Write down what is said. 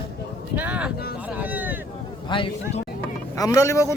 আমরা নিব।